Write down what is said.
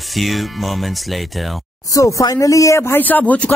Few moments later. So finally ये भाई साहब हो चुका।